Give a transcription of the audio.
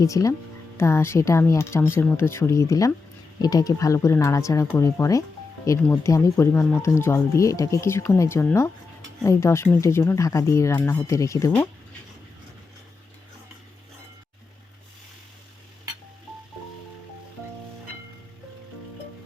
দিয়েছিলাম, তা সেটা আমি এক চামচের মতো ছড়িয়ে দিলাম। এটাকে ভালো করে নাড়াচাড়া করে পরে এর মধ্যে আমি পরিমাণ মতন জল দিয়ে এটাকে কিছুক্ষণের জন্য, এই 10 মিনিটের জন্য ঢাকা দিয়ে রান্না হতে রেখে দেবো।